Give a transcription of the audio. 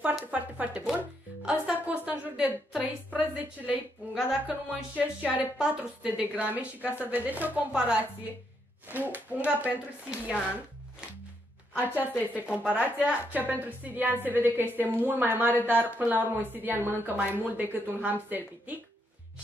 Foarte, foarte, foarte bun. Asta costă în jur de 13 lei punga, dacă nu mă înșel, și are 400 de grame. Și ca să vedeți o comparație cu punga pentru sirian, aceasta este comparația. Cea pentru sirian se vede că este mult mai mare, dar până la urmă un sirian mănâncă mai mult decât un hamster pitic.